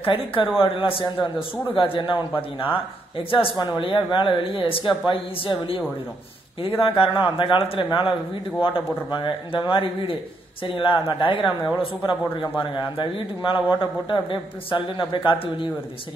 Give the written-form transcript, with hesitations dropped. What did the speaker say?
கறி கருவாடுலாம் சேர்ந்து அந்த சூடு காற்று என்ன ஆகும்னு பார்த்தீங்கன்னா எக்ஸாஸ்ட் ஃபேன் வழியாக மேலே வெளியே எஸ்கேப் ஆகி ஈஸியாக வெளியே ஓடிடும். இதுக்கு தான் காரணம் அந்த காலத்தில் மேலே வீட்டுக்கு ஓட்டை போட்டிருப்பாங்க. இந்த மாதிரி வீடு, சரிங்களா? அந்த டயக்ராம் எவ்வளோ சூப்பராக போட்டிருக்கேன் பாருங்கள். அந்த வீட்டுக்கு மேலே ஓட்டை போட்டு அப்படியே சல்லுன்னு அப்படியே காற்று வெளியே வருது. சரி.